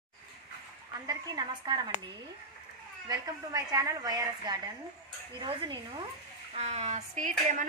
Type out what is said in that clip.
అందరికీ నమస్కారం అండి. Welcome to my channel YRS garden. ఈరోజు నేను స్వీట్ లెమన్.